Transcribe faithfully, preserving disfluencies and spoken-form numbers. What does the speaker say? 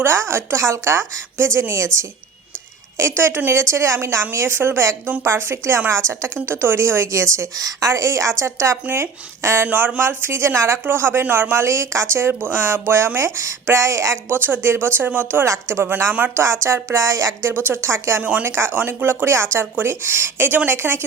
একটু হালকা ভেজে নিয়েছি। এই তো একটু নেড়ে চেড়ে আমি নামিয়ে ফেলবো। একদম পারফেক্টলি আমার আচারটা কিন্তু তৈরি হয়ে গিয়েছে। আর এই আচারটা আপনি নর্মাল ফ্রিজে না রাখলেও হবে, নর্মালি কাচের বয়ামে প্রায় এক বছর দেড় বছরের মতো রাখতে পারবেন। আমার তো আচার প্রায় এক দেড় বছর থাকে, আমি অনেক অনেকগুলো করে আচার করি। এই যেমন এখানে।